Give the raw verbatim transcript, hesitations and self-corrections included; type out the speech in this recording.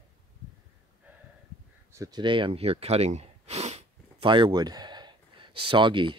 So today I'm here cutting firewood, soggy.